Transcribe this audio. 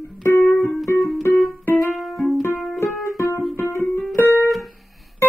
(no speech)